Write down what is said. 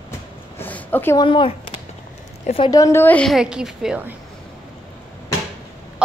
Okay, one more. If I don't do it, I keep failing.